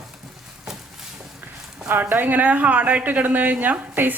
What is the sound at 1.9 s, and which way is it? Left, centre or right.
Speech, right.